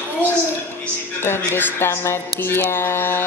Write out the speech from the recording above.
¿Dónde está Matías?